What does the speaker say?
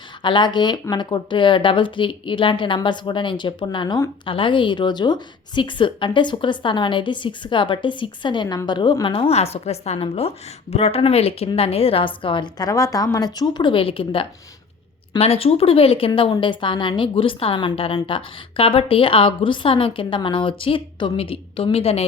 అలాగే మనకు 33 ఇలాంటి నంబర్స్ కూడా నేను చెప్పున్నాను. అలాగే ఈరోజు 6 అంటే శుక్రస్థానం అనేది 6 కాబట్టి 6 అనే నంబరు మనం ఆ శుక్రస్థానంలో బ్రొటన వేలి కింద అనేది రాసుకోవాలి. తర్వాత మన చూపుడు వేలి కింద ఉండే స్థానాన్ని గురుస్థానం అంటారంట. కాబట్టి ఆ గురుస్థానం కింద మనం వచ్చి 9 అనేది.